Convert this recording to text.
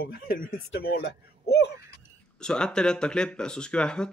Over minstemålet. Oh! Så etter dette klippet så skulle jeg.